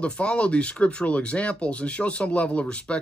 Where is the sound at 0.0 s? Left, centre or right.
Left.